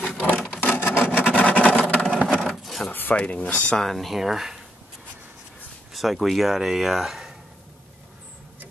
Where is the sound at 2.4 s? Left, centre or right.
Centre.